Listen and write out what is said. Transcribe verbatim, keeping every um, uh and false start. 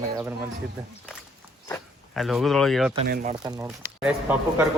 ಅದನ್ನ ಮನ್ಸಿದ್ದ ಅಲ್ಲಿ ಹೋಗೋದ್ರೊಳಗೆ ಹೇಳ್ತಾನೆ, ಏನು ಮಾಡ್ತಾನೆ ನೋಡು. ಪಾಪು ಕರ್ಕೊಂಡು.